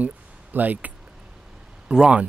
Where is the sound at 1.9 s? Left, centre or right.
Right.